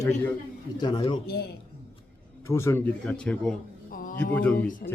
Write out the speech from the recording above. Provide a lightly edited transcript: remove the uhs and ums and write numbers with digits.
여기 있잖아요. 예. 조성길이가 최고, 이보정이.